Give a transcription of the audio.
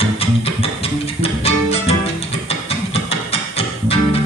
(no speech)